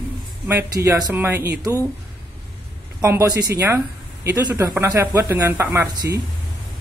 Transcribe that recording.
Media semai itu komposisinya itu sudah pernah saya buat dengan Pak Marji.